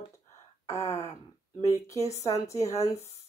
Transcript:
Mary Kay Santi Hands.